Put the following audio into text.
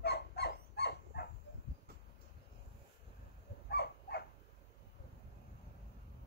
(no speech)